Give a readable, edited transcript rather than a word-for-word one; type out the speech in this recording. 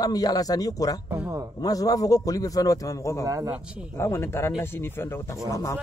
An bɛ yaala sa, n'i kora o ma sɔrɔ, u b'a fɔ ko koli bɛ fɛn dɔ tɛmɛ mɔgɔ kan. An kɔni taara nasi ni fɛn dɔw ta fura m'an.